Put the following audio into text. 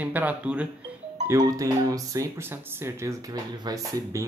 Temperatura, eu tenho 100% de certeza que ele vai ser bem.